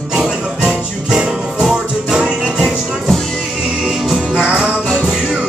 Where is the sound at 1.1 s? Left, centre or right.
Centre.